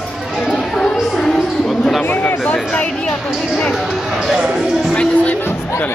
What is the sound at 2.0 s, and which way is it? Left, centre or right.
Speech, left.